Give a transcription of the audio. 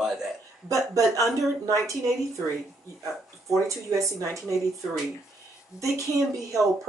That. But under 1983, 42 USC 1983, they can be held.